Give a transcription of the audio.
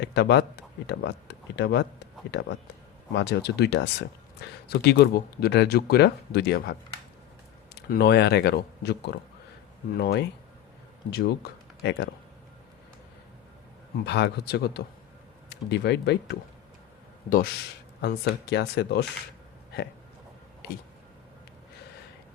একটা বাদ, এটা বাদ, এটা বাদ, এটা বাদ, মাঝে হচ্ছে দুইটা আছে। সো কী করবো? দুইটা যোগ করে দুই দিয়ে ভাগ। 9 আর 11 যোগ করো, 9 যোগ 11 ভাগ হচ্ছে কত? Divide by 2, 10। Answer কি আছে? 10। হ্যাঁ, এই।